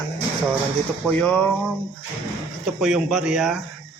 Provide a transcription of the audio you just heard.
So, nandito po ito po yung barya.